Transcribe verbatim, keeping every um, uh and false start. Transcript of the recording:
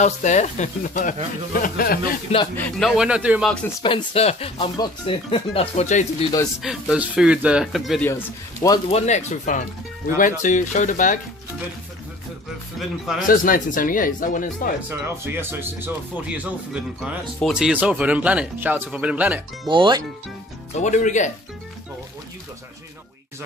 Else there? No, no, no, we're not doing Marks and Spencer unboxing. That's for Jay to do those those food uh, videos. What what next we found? We went to show the bag. Forbidden, Forbidden Planet. It says nineteen seventy-eight. Is that when it started? Yeah, sorry, obviously, yes. So it's, it's over forty years old, Forbidden Planet. forty years old, Forbidden Planet. Shout out to Forbidden Planet, boy. So what did we get? Well, what you got actually, not we.